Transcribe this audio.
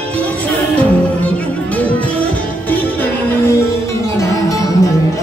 Trước sau anh chết.